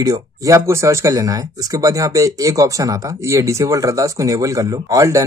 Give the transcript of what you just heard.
Video, ये आपको search कर लेना है। उसके बाद यहाँ पे एक ऑप्शन आता, ये डिसेबल रहता है, इसको इनेबल कर लो। All done.